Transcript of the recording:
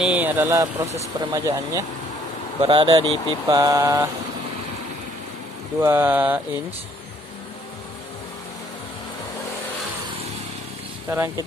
Ini adalah proses peremajaannya, berada di pipa 2 inch. Sekarang kita